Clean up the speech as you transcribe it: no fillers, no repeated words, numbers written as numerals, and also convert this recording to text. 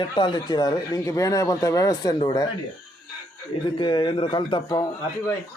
ಎಟ್ಟಾಲ್ ತೆಚ್ಚಿರಾರು ನಿಂಗೆ ಬೇಣೆ ಬಲ್ತ ವ್ಯವಸ್ಥೆ ಉಂಡು. ಇದಕ್ಕೆ ಎಂದ್ರು ಕಲ್ತಪ್ಪ.